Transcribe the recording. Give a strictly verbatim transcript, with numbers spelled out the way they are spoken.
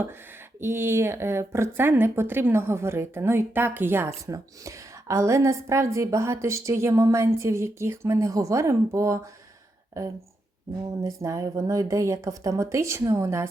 І про це не потрібно говорити. Ну і так ясно. Але насправді багато ще є моментів, яких ми не говоримо, бо, ну, не знаю, воно йде як автоматично у нас.